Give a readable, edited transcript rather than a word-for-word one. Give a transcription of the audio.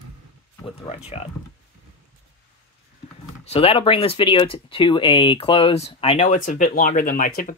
with the right shot. So that'll bring this video to a close. I know it's a bit longer than my typical